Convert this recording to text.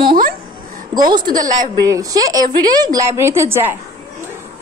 Mohan goes to the library. Say everyday লাইব্রেরিতে যায়।